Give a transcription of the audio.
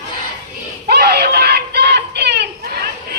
We want justice.